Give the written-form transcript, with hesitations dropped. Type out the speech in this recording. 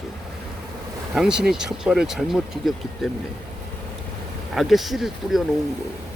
당신이 첫 발을 잘못 디뎠기 때문에 악의 씨를 뿌려놓은 거예요.